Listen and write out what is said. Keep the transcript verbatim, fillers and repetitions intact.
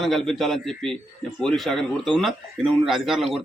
కల్పించాలని చెప్పి నేను పోలీస్ శాఖను కోరుతూ ఉన్నా, నేను ఉన్న అధికారులను కోరుతా.